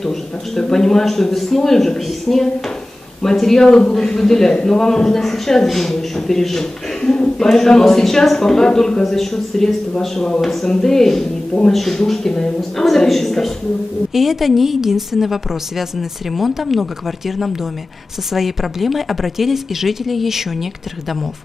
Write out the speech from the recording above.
Тоже. Так что я понимаю, что весной, уже к весне материалы будут выделять, но вам нужно сейчас зиму еще пережить. Поэтому сейчас пока только за счет средств вашего ОСМД и помощи Душкина, его А мы напишем специалистов. письмо. И это не единственный вопрос, связанный с ремонтом в многоквартирном доме. Со своей проблемой обратились и жители еще некоторых домов.